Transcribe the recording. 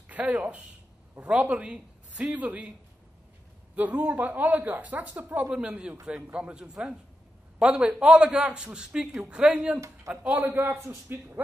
Chaos, robbery, thievery, the rule by oligarchs. That's the problem in the Ukraine, comrades and friends. By the way, oligarchs who speak Ukrainian and oligarchs who speak